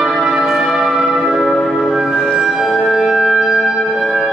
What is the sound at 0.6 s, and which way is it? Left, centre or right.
Church bell, centre.